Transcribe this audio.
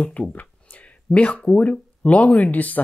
Outubro. Mercúrio, logo no início da